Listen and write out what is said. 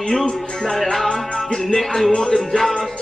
You, not at all. Get the neck, I want them jobs.